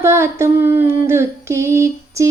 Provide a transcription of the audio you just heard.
പാത്തും ദുഃഖിച്ചി.